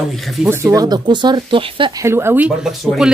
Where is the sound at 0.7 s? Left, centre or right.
Right.